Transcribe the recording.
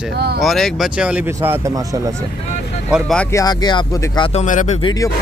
और एक बच्चे वाली भी साथ है माशाल्लाह से। और बाकी आगे आपको दिखाता हूँ मेरे भी वीडियो।